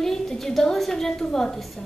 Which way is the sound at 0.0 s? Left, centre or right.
Centre.